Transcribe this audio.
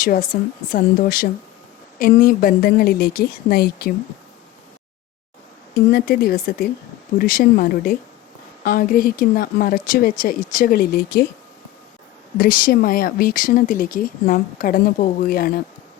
വിശ്വാസം, സന്തോഷം എന്നീ ബന്ധങ്ങളിലേക്ക് നയിക്കും. ഇന്നത്തെ ദിവസത്തിൽ പുരുഷന്മാരുടെ ആഗ്രഹിക്കുന്ന മറച്ചുവെച്ച ഇച്ഛകളിലേക്ക്, ദൃശ്യമായ വീക്ഷണത്തിലേക്ക് നാം കടന്നു പോവുകയാണ്.